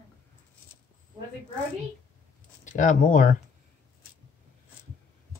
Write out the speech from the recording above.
Was it grody? It's got more.